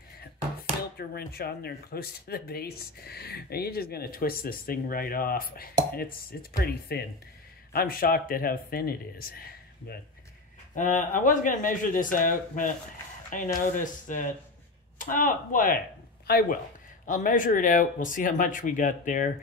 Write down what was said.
filter wrench on there close to the base, or you're just going to twist this thing right off. It's pretty thin. I'm shocked at how thin it is. But I was going to measure this out, but I noticed that, oh, what? I will. I'll measure it out. We'll see how much we got there.